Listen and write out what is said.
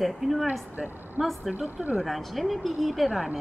Üniversite, master, doktor öğrencilerine bir hibe vermeye.